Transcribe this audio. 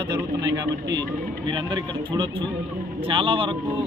జరుగుతున్నాయి కాబట్టి మీరందరూ ఇక్కడ చూడొచ్చు. చాలా వరకు.